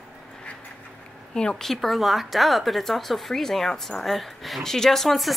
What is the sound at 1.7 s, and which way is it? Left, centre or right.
Speech, centre.